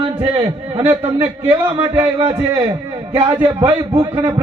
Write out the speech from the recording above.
છે અને તમને કહેવા માટે આવ્યા છે કે આજે ભય, ભૂખ અને